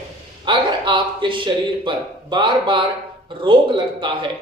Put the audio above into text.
अगर आपके शरीर पर बार बार रोग लगता है।